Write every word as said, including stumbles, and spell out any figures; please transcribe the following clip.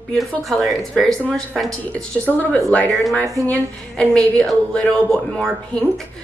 Beautiful color. It's very similar to Fenty. It's just a little bit lighter in my opinion, and maybe a little bit more pink.